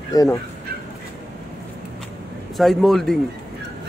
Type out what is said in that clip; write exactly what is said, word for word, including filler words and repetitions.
Ayan o. Side molding.